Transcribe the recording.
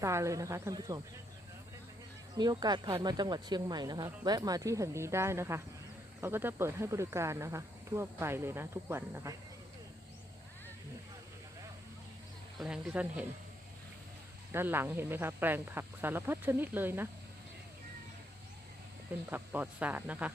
ตาเลยนะคะท่านผู้ชม มีโอกาสผ่านมาจังหวัดเชียงใหม่นะคะ แวะมาที่แห่งนี้ได้นะคะ เขาก็จะเปิดให้บริการนะคะ ทั่วไปเลยนะ ทุกวันนะคะ แปลงที่ท่านเห็น ด้านหลังเห็นไหมคะ แปลงผักสารพัดชนิดเลยนะ เป็นผักปลอดสารนะคะ